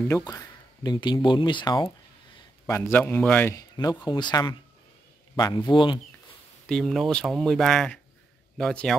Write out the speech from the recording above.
Đúc, đường kính 46, bản rộng 10, nốp không xăm, bản vuông, tim nỗ 63, đo chéo.